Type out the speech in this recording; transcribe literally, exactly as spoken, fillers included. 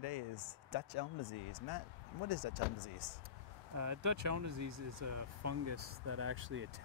Today is Dutch elm disease. Matt, what is Dutch elm disease? Uh, Dutch elm disease is a fungus that actually attacks